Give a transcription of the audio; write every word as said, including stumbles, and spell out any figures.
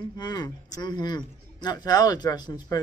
Mm-hmm. Mm-hmm. That salad dressing's pretty.